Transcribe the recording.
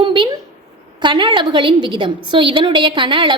கூம்பின் கன அளவுகளின் விகிதம். ஸோ இதனுடைய கன அளவு